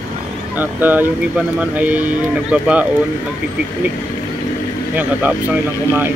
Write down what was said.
At yung iba naman ay nagbabaon, nagpipiknik. Ayan, katapos na nilang kumain.